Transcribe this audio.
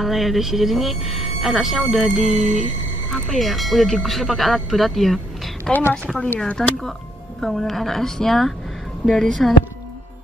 Ya guys. Jadi ini RS-nya udah di apa ya? Udah digusur pakai alat berat ya. Tapi masih kelihatan kok bangunan RS-nya dari sana.